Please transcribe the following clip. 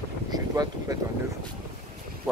Je dois tout mettre en œuvre.